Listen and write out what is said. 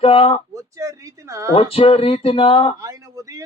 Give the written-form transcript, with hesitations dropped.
వచ్చే రీతిన వచ్చే రీతిన ఆయన ఉదయం.